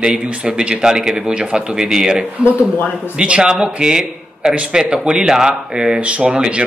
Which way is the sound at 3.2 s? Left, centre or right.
Centre.